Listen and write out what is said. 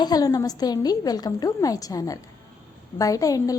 Hello నమస్తే అండి, welcome to my channel. బయట ఎండలు.